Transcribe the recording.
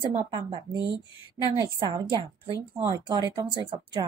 จะมาปังแบบนี้ นางเอกสาวอย่างพริ้งพลอยก็ได้ต้องเจอกับดรา